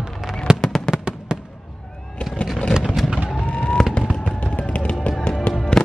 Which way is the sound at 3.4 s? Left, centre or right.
Left.